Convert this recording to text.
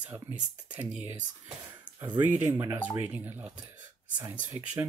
So I've missed 10 years of reading when I was reading a lot of science fiction.